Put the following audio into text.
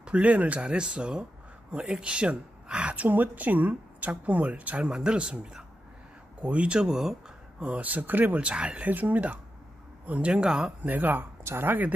플랜을 잘해서 액션 아주 멋진 작품을 잘 만들었습니다. 고이접어 스크랩을 잘 해줍니다. 언젠가 내가 잘하게.